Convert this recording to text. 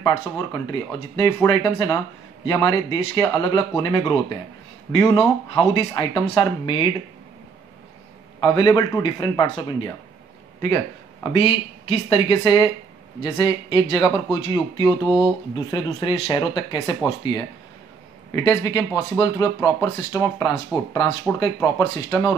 Parts of our country. और जितने भी फूड आइटम्स है ना, ये हमारे देश के अलग अलग कोने में ग्रो होते हैं। Do you know how this items are made available to different parts of India? ठीक है, अभी किस तरीके से, जैसे एक जगह पर कोई चीज़ उगती हो तो वो दूसरे दूसरे शहरों तक कैसे पहुंचती है। It has become possible through a proper system of transport. Transport का एक प्रॉपर सिस्टम है और।